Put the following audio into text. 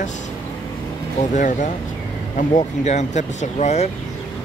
Or thereabouts. I'm walking down Thepprasit Road.